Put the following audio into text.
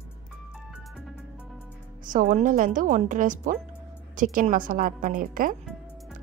So 1லேருந்து 1.5 spoon chicken masala add பண்ணியிருக்கேன்.